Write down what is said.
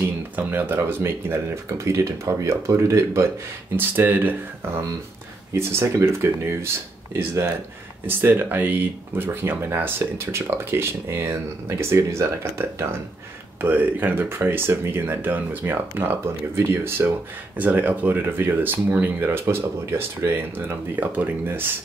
The thumbnail that I was making that I never completed and probably uploaded it, but instead, I guess the second bit of good news is that instead I was working on my NASA internship application, and I guess the good news is that I got that done. But kind of the price of me getting that done was me not uploading a video. So is that I uploaded a video this morning that I was supposed to upload yesterday, and then I'll be uploading this.